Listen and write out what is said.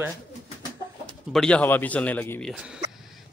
है, बढ़िया हवा भी चलने लगी हुई है।